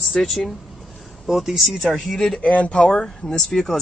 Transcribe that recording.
Stitching. Both these seats are heated and power, and this vehicle has